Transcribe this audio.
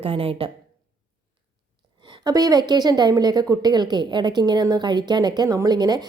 കൊടുക്കാനായിട്ട്. അപ്പോൾ ഈ വെക്കേഷൻ ടൈമിലൊക്കെ കുട്ടികൾക്ക് ഇടയ്ക്ക് ഇങ്ങനെ ഒന്ന് കഴിക്കാനൊക്കെ നമ്മളിങ്ങനെ